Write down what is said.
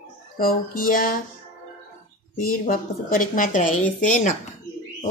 कौ किया, फिर वापस ऊपर एक मात्रा, ऐसे नक।